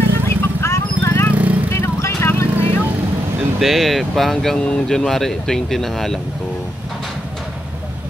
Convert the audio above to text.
Ibang araw na lang. Hindi na mo kailangan ngayon. Hindi, pa hanggang January 20 na nga lang to.